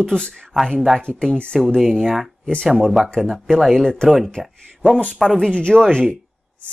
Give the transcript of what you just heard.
A Rendac tem em seu DNA esse amor bacana pela eletrônica. Vamos para o vídeo de hoje!